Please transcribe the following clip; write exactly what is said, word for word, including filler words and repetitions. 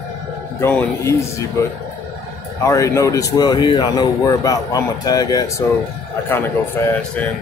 Going easy, but I already know this well here. I know where about I'm gonna tag at, so I kinda go fast and.